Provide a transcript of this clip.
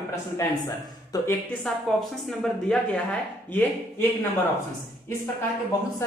प्रश्न का आंसर। तो 31 आपको ऑप्शन नंबर दिया गया है, ये एक नंबर ऑप्शन। इस प्रकार के बहुत सारे।